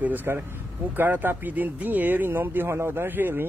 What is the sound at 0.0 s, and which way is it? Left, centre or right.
Speech, right.